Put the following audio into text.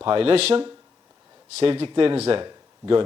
Paylaşın, sevdiklerinize.